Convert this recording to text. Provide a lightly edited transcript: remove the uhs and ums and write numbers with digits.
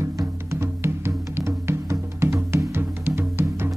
(no speech)